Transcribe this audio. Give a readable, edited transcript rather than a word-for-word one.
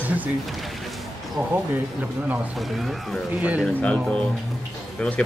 Sí. Ojo que la primera no sobrevive. No, y mantiene el salto. Vemos que